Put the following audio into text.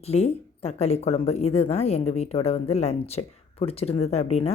இட்லி, தக்காளி குழம்பு, இதுதான் எங்கள் வீட்டோட வந்து லன்ச்சு. பிடிச்சிருந்தது அப்படின்னா.